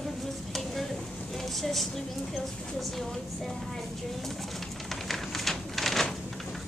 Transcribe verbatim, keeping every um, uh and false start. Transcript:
Covered with paper, and it says sleeping pills because he always said I had a dream.